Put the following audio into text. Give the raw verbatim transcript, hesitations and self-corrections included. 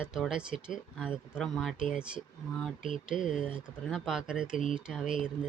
தொடச்சிட்டு அதுக்கப்புறம் மாட்டியாச்சு. மாட்டிட்டு அதுக்கப்புறம் தான் பார்க்குறதுக்கு நீட்டாகவே இருந்தது.